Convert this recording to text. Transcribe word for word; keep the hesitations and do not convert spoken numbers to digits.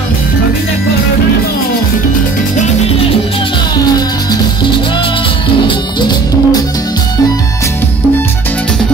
Familia Coronado, familia Estrada.